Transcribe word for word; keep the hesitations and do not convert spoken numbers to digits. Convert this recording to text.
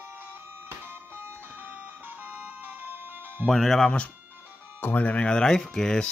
Bueno, ahora vamos con el de Mega Drive, que es